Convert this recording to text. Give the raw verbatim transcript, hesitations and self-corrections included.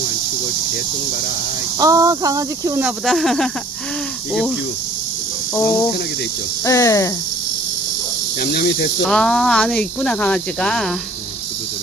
안 치고 개똥 봐라. 아, 강아지 키우나 보다. 오. 이게 view. 너무 어. 편하게 돼 있죠. 예. 얌얌이 됐어. 아, 안에 있구나, 강아지가. 어, 구두들.